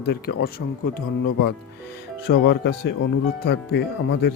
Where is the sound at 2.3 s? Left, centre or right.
Left.